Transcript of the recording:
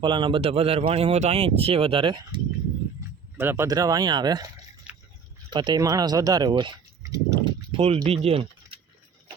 પલાના બધા વધારે પાણી હોય તો અહીંયા જ છે વધારે. બધા પધરાવા અહીંયા આવે, પણ તે માણસ વધારે હોય, ફૂલ ડીજે.